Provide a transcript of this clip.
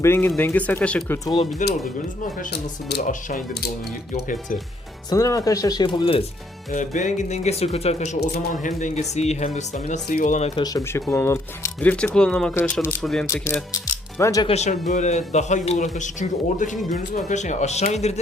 Bering'in dengesi arkadaşlar kötü olabilir orada. Gördünüz mü arkadaşlar nasıl böyle aşağı indirdi onu, yok etti. Sanırım arkadaşlar şey yapabiliriz. Bering'in dengesi kötü arkadaşlar. O zaman hem dengesi iyi hem de staminası iyi olan arkadaşlar bir şey kullanalım. Drift'i kullanalım arkadaşlar Lucifer diyelim tekine. Bence arkadaşlar böyle daha iyi olur arkadaşlar. Çünkü oradakini gördünüz mü arkadaşlar? Yani aşağı indirdi.